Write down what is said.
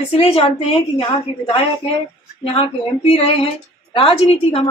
इसलिए जानते हैं कि यहाँ के विधायक हैं, यहाँ के एमपी रहे हैं। राजनीति।